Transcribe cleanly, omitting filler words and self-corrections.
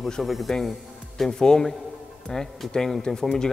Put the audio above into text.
Jovem que tem fome, né? E tem fome de